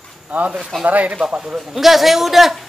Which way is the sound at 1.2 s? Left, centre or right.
Right.